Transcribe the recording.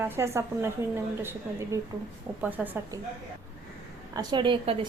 अशाच आपण नवीन नवीन रेसिपीमध्ये भेटू उपवासासाठी. आषाढी एकादशी.